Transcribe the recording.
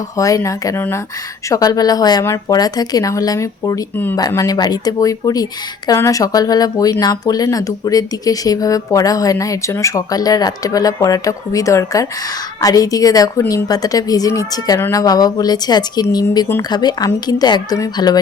হয় না, কেননা সকালবেলা হয় আমার পড়া থাকে, না হলে আমি পড়ি, মানে বাড়িতে বই পড়ি। কেননা সকালবেলা বই না পড়লে না দুপুরের দিকে সেইভাবে পড়া হয় না, এর জন্য সকালে আর রাত্রেবেলা পড়াটা খুবই দরকার। আর এইদিকে দেখো নিম পাতাটা ভেজে নিচ্ছি, কেননা বাবা বলেছে আজকে নিম বেগুন খাবে। আমি কিন্তু একদমই ভালোবাসি।